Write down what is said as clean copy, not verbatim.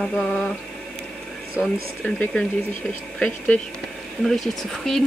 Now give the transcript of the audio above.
Aber sonst entwickeln die sich echt prächtig. Bin richtig zufrieden.